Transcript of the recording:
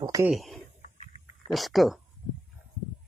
Okay. Let's go.